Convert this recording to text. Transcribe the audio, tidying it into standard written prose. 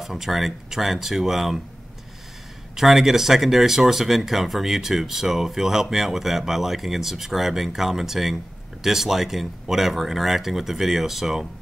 I'm trying to get a secondary source of income from YouTube. So if you'll help me out with that by liking and subscribing, commenting, or disliking, whatever, interacting with the video. So